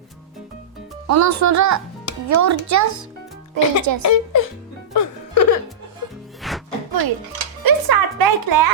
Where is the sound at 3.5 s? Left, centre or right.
Right.